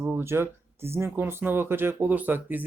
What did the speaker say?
Olacak. Dizinin konusuna bakacak olursak dizi